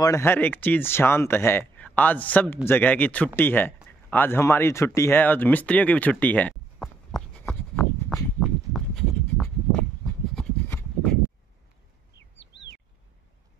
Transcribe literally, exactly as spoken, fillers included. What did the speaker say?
हर एक चीज़ शांत है। आज सब जगह की छुट्टी है, आज हमारी छुट्टी है और मिस्त्रियों की भी छुट्टी है।